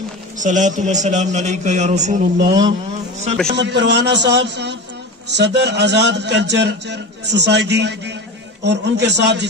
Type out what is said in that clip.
सलातु वस्सलाम अलैका या रसूलुल्लाह। अहमद परवाना साहब, सदर आज़ाद कल्चर सोसाइटी, और उनके साथ।